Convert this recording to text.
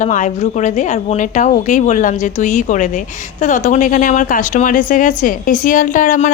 Eyebrow করে দে, আর বোনেরটাও ওকেই বললাম যে তুইই করে দে। তো ততক্ষণ এখানে আমার কাস্টমার এসে গেছে। ফেসিয়ালটা আর আমার।